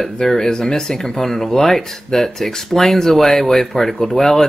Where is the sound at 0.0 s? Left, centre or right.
Centre.